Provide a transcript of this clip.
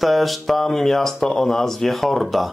Też tam miasto o nazwie Horda.